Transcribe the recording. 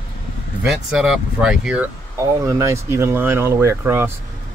The vent setup is right here, all in a nice even line all the way across.